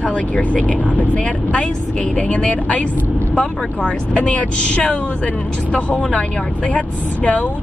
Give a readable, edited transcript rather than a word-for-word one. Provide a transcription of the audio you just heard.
Like you're thinking of it. They had ice skating and they had ice bumper cars and they had shows and just the whole 9 yards. They had snow.